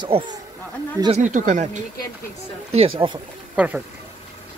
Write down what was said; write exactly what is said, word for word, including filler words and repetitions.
Off. You just need to connect. He can fix it. Yes, off. Perfect.